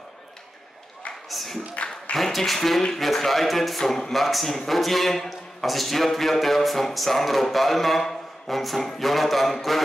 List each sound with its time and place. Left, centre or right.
1.3 s speech: centre